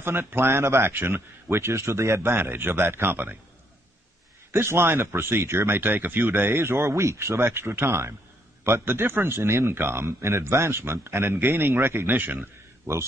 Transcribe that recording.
Definite plan of action which is to the advantage of that company. This line of procedure may take a few days or weeks of extra time, but the difference in income, in advancement, and in gaining recognition will